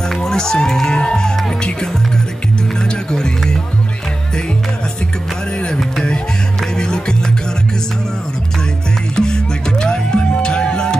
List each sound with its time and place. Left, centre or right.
0.1 s speech: centre
2.8 s music: centre
5.6 s music: centre
9.1 s music: centre